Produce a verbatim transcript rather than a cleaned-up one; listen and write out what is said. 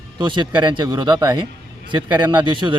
तो शेतकऱ्यांच्या विरोधात आहे. शेतकऱ्यांना देशोधडी.